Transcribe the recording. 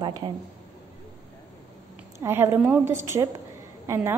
Button. I have removed the strip and now